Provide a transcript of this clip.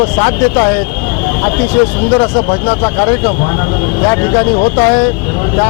साथ देत आहेत. अतिशय सुंदर असं भजनाचा कार्यक्रम या ठिकाणी होत आहे. त्या.